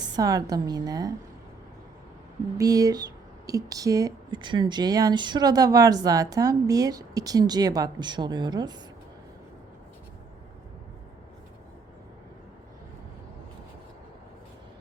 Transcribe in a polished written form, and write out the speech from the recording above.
Sardım yine. 1, 2, üçüncüye, yani şurada var zaten, 1, ikinciye batmış oluyoruz.